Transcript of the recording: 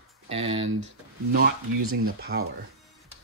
and not using the power.